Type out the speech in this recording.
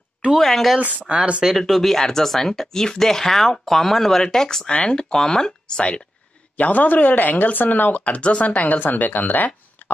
Two angles are said to be adjacent if they have common vertex and common side. ಯಾವುದಾದ್ರೂ ಎರಡು angles ಅನ್ನು ನಾವು adjacent angles ಅನ್ಬೇಕಂದ್ರೆ.